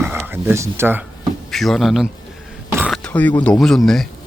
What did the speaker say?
아, 근데 진짜 view 하나는 탁 트이고 너무 좋네.